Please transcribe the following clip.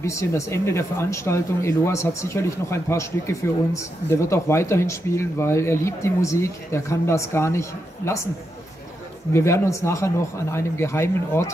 Bisschen das Ende der Veranstaltung. Eloas hat sicherlich noch ein paar Stücke für uns und er wird auch weiterhin spielen, weil er liebt die Musik, der kann das gar nicht lassen. Und wir werden uns nachher noch an einem geheimen Ort